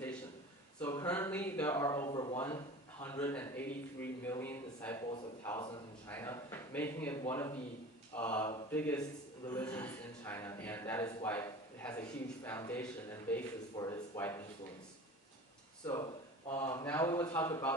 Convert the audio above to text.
So currently there are over 183 million disciples of Taoism in China, making it one of the biggest religions in China, and that is why it has a huge foundation and basis for its wide influence. So now we will talk about